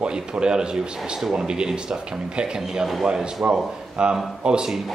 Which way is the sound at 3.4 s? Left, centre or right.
Right.